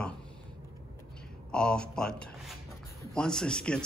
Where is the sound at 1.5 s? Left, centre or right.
Centre.